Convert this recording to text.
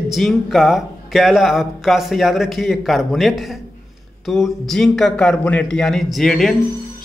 Zinc का कैला, आपका से याद रखिए ये कार्बोनेट है, तो जिंक का कार्बोनेट यानी Zn।